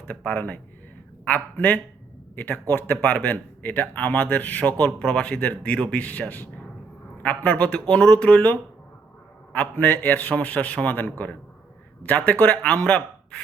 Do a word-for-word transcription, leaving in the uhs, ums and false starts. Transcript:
পারে নাই। আপনি এটা করতে পারবেন, এটা আমাদের সকল প্রবাসীদের দৃঢ় বিশ্বাস। আপনার প্রতি অনুরোধ রইল, আপনি এর সমস্যার সমাধান করেন, যাতে করে আমরা।